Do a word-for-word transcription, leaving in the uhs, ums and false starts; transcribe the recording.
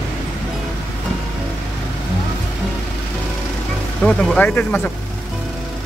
Tunggu, tunggu. Ah, itu masuk.